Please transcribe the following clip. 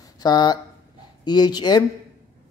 Sa EHM.